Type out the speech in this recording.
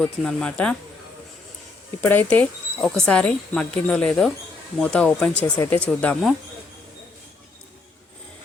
పోతుందన్నమాట. ఇప్పుడైతే ఒకసారి మగ్గిందో లేదో మూత ఓపెన్ చేసి అయితే చూద్దాము.